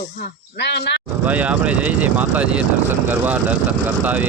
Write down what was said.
ભાઈ, આપણે જઈએ છીએ માતાજીએ દર્શન કરવા, દર્શન કરતા આવીએ.